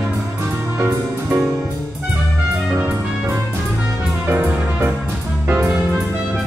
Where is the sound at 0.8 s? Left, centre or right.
Right.